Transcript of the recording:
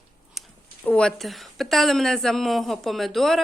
От, питали мене за мого помидора.